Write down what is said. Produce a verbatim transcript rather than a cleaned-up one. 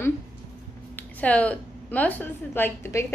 So most of the, like the big